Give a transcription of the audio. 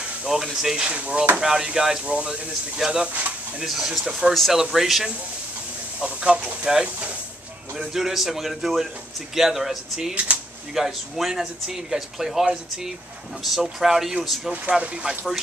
The organization, we're all proud of you guys. We're all in this together. And this is just the first celebration of a couple, okay? We're going to do this, and we're going to do it together as a team. You guys win as a team. You guys play hard as a team. I'm so proud of you. I'm so proud to be my first.